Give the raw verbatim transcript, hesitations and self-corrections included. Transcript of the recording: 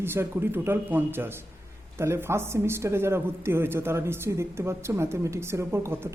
তিরিশ আর কুড়ি টোটাল পঞ্চাশ। তাহলে ফার্স্ট সেমিস্টারে যারা ভর্তি হয়েছে, তারা নিশ্চয়ই দেখতে পাচ্ছ ম্যাথামেটিক্সের ওপর কতটা।